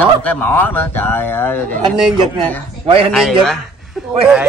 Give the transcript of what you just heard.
Cái mỏ nữa, trời ơi. Thanh niên giật nè, quay thanh niên giật.